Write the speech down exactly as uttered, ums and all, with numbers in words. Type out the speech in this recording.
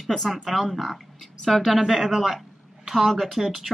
Put something on there. So I've done a bit of a like targeted.